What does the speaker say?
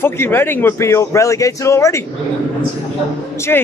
Fucking Reading would be relegated already. Gee.